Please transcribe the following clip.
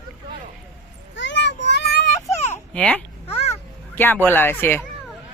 હે, ક્યાં બોલાવે છે?